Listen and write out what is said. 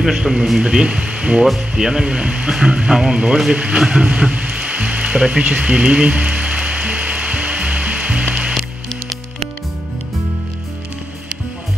Видно, что мы внутри. Вот стены, блин. А вон дождик. Тропический ливень.